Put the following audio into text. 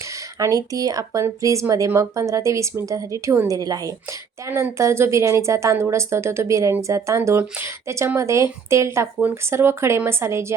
आणि ती आपण फ्रीजमध्ये मग 15 ते 20 मिनिटांसाठी ठेवून दिलेला आहे. त्यानंतर जो बिर्याणीचा तांदूळ असतो, तर तो बिर्याणीचा तांदूळ त्याच्यामध्ये तेल टाकून सर्व खडे मसाले जे.